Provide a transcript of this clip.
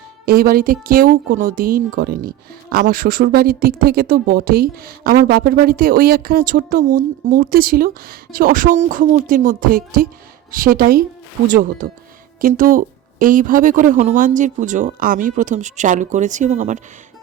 এই বাড়িতে কেউ কোনো দিন করেনি। আমার শ্বশুর বাড়ির দিক থেকে তো বটেই, আমার বাপের বাড়িতে ওই একখানা ছোট্ট মূর্তি ছিল, সে অসংখ্য মূর্তির মধ্যে একটি, সেটাই পুজো হতো। কিন্তু এইভাবে করে হনুমানজির পুজো আমি প্রথম চালু করেছি এবং আমার